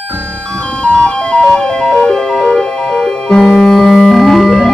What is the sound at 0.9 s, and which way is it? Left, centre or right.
Ice cream truck, centre.